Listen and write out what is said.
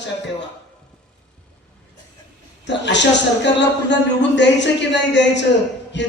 लक्षात ठेवा. तर अशा सरकारला पुन्हा निवडून द्यायचं की नाही द्यायचं हे.